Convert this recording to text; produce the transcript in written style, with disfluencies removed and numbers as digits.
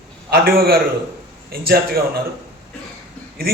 RDO గారు ఇన్ఛార్జ్గా ఉన్నారు. ఇది.